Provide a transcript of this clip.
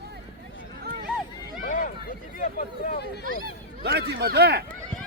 Да, Дима, да!